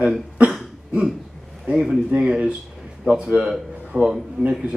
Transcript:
En een van die dingen is dat we gewoon netjes.